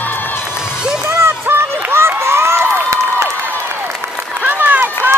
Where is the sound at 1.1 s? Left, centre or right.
Right.